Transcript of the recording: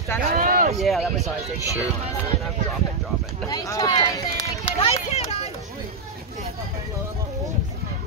Oh, yeah, that was Isaac. Sure. Drop it, drop it. Nice try, Isaac. Nice hit, Isaac.